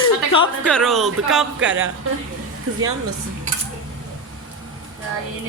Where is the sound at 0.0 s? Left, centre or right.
Centre.